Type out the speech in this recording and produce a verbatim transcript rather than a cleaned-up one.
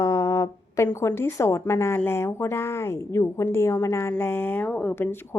เป็นคนที่โสดมานานแล้วก็ได้ อยู่คนเดียวมานานแล้วเออเป็นคน